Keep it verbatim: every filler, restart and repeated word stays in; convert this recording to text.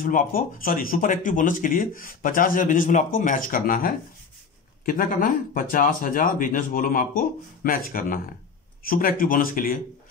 आपको, sorry, super active bonus के लिए पचास हजार बिजनेस वॉल्यूम आपको मैच करना है। कितना करना है? पचास हजार बिजनेस वॉल्यूम आपको मैच करना है super active bonus के लिए।